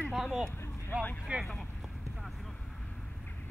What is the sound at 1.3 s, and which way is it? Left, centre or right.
Speech, right.